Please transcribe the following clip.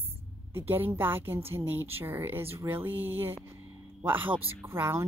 The getting back into nature is really what helps ground